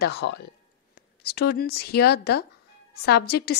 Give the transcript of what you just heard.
The hall. Students, here the subject is